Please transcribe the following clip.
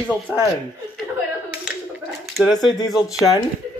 Diesel 10. Did I say Diesel Chen?